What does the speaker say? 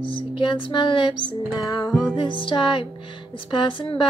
Against my lips, and now all this time is passing by.